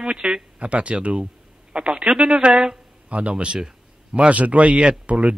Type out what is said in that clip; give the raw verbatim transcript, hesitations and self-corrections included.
Moutier. À partir d'où? À partir de Nevers. Ah non, monsieur. Moi, je dois y être pour le